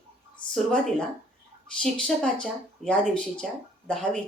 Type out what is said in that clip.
सुरुवातीला शिक्षकाच्या या दिवशीच्या 10वी.